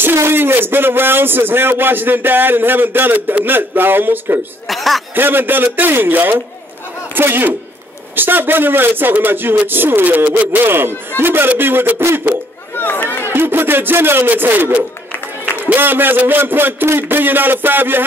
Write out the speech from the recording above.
Chuy has been around since Harold Washington died and haven't done a nut. I almost cursed. Haven't done a thing, y'all, for you. Stop running around and talking about you with Chuy or with Rahm. You better be with the people. You put the agenda on the table. Rahm has a $1.3 billion 5-year